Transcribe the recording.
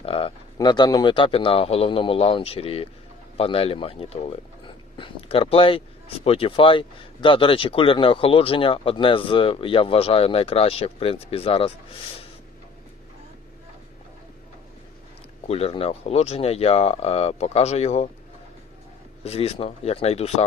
На даному етапі на головному лаунчері панелі магнітоли. CarPlay, Spotify. Да, до речі, кулерне охолодження одне з, я вважаю, найкращих, в принципі, зараз. Кулерне охолодження, я покажу його, звісно, як найду сам.